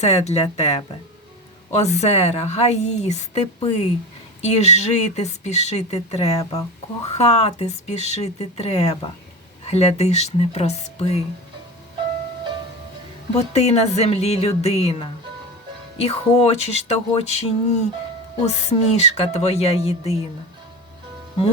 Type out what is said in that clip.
Для тебе. Озера, гаї, степи, і жити спішити треба, кохати спішити треба, глядиш, не проспи. Бо ти на землі людина, і хочеш того чи ні, усмішка твоя єдина.